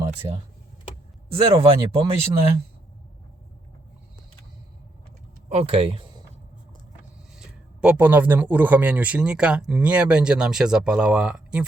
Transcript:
Zerowanie pomyślne. OK. Po ponownym uruchomieniu silnika nie będzie nam się zapalała.